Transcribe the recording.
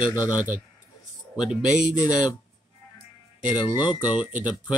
When made in a logo in the.